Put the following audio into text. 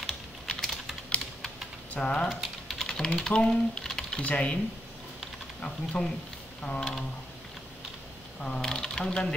자, 공통 디자인, 공통 상단.